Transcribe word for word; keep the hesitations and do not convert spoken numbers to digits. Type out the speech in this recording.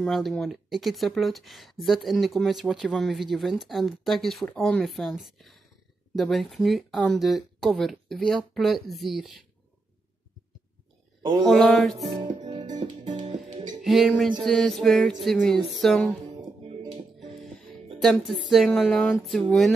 Melding wanneer ik iets upload. Zet in de comments wat je van mijn video vindt. En de tag is voor al mijn fans. Dan ben ik nu aan de cover. Veel plezier. Oh Lord, hear me this word to me song. Time to sing along to win.